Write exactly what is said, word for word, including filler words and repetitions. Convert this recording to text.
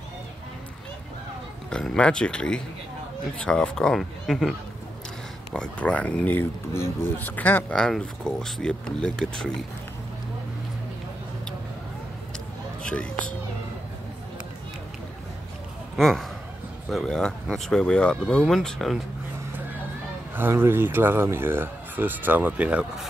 And magically, it's half gone. My brand new Bluebirds cap and, of course, the obligatory shades. Well, there we are. That's where we are at the moment, and I'm really glad I'm here. First time I've been out.